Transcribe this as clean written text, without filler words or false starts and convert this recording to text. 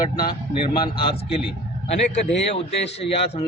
संघटना निर्माण आज केली. अनेक ध्येय उद्देश या.